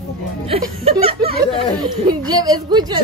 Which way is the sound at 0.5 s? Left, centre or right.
Centre.